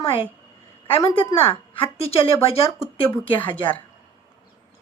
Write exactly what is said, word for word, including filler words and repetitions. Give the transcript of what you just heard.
आहे. काय म्हणतात ना, हत्ती चले बाजार, कुत्ते भुके हजार.